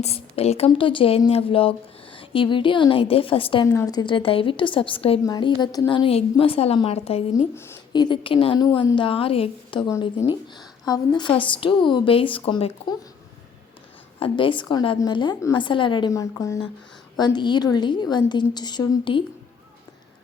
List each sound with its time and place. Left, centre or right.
0.0 s a woman's voice: left
14.2 s a woman's voice: centre